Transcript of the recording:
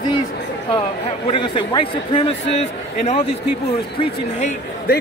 These, what are they going to say, white supremacists and all these people who is preaching hate, they